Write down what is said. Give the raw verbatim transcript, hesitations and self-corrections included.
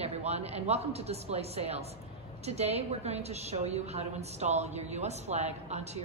Everyone, and welcome to Display Sales. Today we're going to show you how to install your U S flag onto your